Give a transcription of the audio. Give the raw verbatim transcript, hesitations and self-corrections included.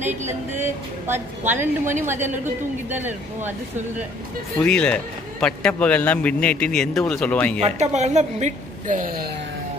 நைட்ல இருந்து பத்- பன்னெண்டு மணி மத்தியானம் வரைக்கும் தூங்கி தானே இருப்போம், அது சொல்றேன். புரியல. பட்டப்பகல்னா மிட் நைட்டுன்னு எந்த ஊர்ல சொல்லுவாங்க? பட்ட பகல்னா மிட்.